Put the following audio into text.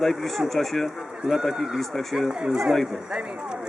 Najbliższym czasie na takich listach się znajdą.